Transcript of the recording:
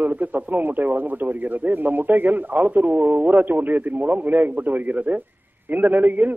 சத்துணவு முட்டை வழங்கப்பட்டு வருகிறது. இந்த முட்டைகள் ஆலத்தூர் ஊராட்சி ஒன்றியத்தின் மூலம் விநியோகிக்கப்பட்டு வருகிறது. இந்த நிலையில்